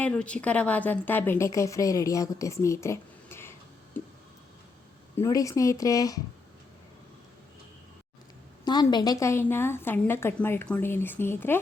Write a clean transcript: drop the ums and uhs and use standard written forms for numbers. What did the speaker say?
ರುಚಿಕರವಾದಂಥ ಬೆಂಡೆಕಾಯಿ ಫ್ರೈ ರೆಡಿಯಾಗುತ್ತೆ ಸ್ನೇಹಿತರೆ. ನೋಡಿ ಸ್ನೇಹಿತರೆ, ನಾನು ಬೆಂಡೆಕಾಯಿನ ಸಣ್ಣ ಕಟ್ ಮಾಡಿ ಇಟ್ಕೊಂಡಿದ್ದೀನಿ ಸ್ನೇಹಿತರೆ.